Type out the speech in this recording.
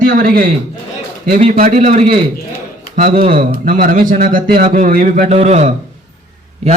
ಅವರಿಗೆ, ಎ.ಬಿ. ಪಾಟೀಲ್ ಅವರಿಗೆ ಹಾಗೂ ನಮ್ಮ ರಮೇಶ್ ಅಣ್ಣ ಕತ್ತಿ ಹಾಗೂ ಎ.ಬಿ. ಪಾಟೀಲ್ ಅವರು.